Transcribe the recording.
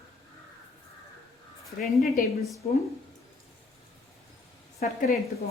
2 table spoon சர்க்கரை எடுத்துக்கோங்க.